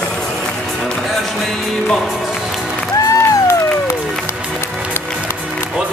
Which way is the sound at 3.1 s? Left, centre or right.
Left.